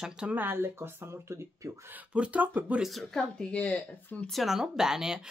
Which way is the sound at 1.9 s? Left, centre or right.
Right.